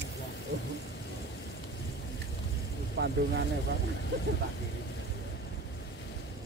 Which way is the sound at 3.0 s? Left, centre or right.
Right.